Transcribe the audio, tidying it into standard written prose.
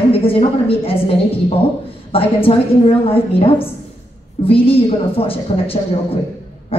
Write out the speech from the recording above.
Because you're not going to meet as many people, but I can tell you in real life meetups, really you're going to forge a connection real quick. Right?